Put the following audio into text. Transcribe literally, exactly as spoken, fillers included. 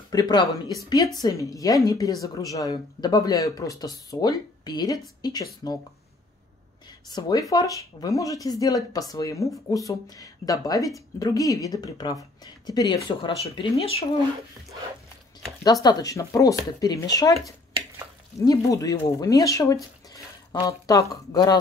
Приправами и специями я не перезагружаю. Добавляю просто соль, перец и чеснок. Свой фарш вы можете сделать по своему вкусу, добавить другие виды приправ. Теперь я все хорошо перемешиваю. Достаточно просто перемешать. Не буду его вымешивать. Так гораздо